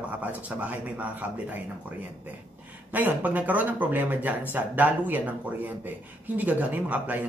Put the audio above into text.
Makapasok sa bahay, may mga kable tayo ng kuryente. Ngayon, pag nagkaroon ng problema dyan sa daluyan ng kuryente, hindi gagana yung mga appliances.